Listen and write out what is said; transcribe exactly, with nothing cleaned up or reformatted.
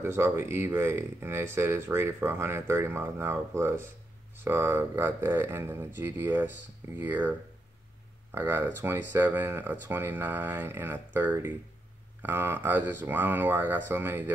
This off of eBay, and they said it's rated for a hundred thirty miles an hour plus. So I got that, and then the G D S gear. I got a twenty-seven, a twenty-nine, and a thirty. Uh, I just, I don't know why I got so many different.